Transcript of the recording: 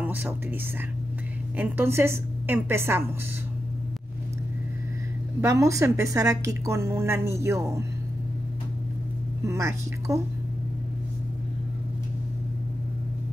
Vamos a utilizar. Entonces empezamos. Vamos a empezar aquí con un anillo mágico.